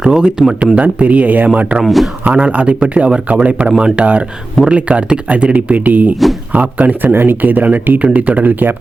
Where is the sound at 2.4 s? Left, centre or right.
Right.